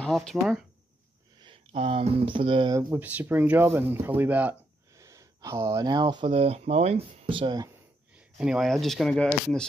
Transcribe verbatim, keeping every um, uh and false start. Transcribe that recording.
A half tomorrow um, for the whippersnippering job, and probably about oh, an hour for the mowing. So anyway, I'm just gonna go open this.